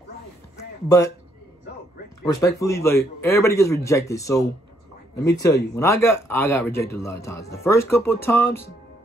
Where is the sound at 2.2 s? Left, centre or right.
Centre.